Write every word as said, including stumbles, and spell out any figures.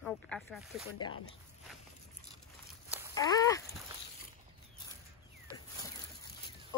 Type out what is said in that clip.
Oh, I forgot to take one down. Ah!